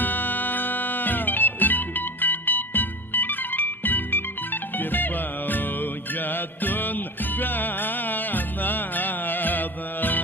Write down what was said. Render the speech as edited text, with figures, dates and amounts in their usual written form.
Και πάω για τον Καναδά.